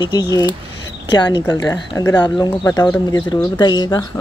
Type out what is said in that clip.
कि ये क्या निकल रहा है। अगर आप लोगों को पता हो तो मुझे ज़रूर बताइएगा।